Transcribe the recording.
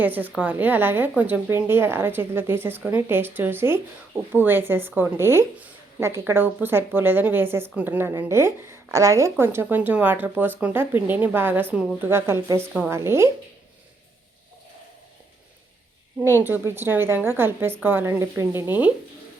చేసేసుకోవాలి. అలాగే కొంచెం పిండి అరచేతిలో తీసేసుకొని టేస్ట్ చూసి ఉప్పు వేసేసుకోండి. నాకు ఇక్కడ ఉప్పు సరిపోలేదని వేసేసుకుంటున్నానండి. అలాగే కొంచెం కొంచెం వాటర్ పోసుకుంటా పిండిని బాగా స్మూత్గా కలిపేసుకోవాలి. నేను చూపించిన విధంగా కలిపేసుకోవాలండి పిండిని.